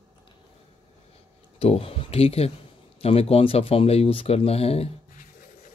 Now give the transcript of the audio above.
तो ठीक है, हमें कौन सा फॉर्मूला यूज़ करना है?